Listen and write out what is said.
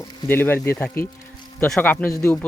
Delivery দিয়ে থাকি। দর্শক, আপনি যদি